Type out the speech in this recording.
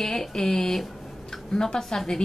Que no pasar de